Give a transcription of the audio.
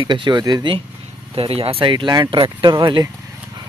कशी होते ती. तर या साईडला ट्रॅक्टरवाले.